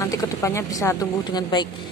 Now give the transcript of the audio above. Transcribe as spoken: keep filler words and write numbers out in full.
Nanti kedepannya bisa tumbuh dengan baik.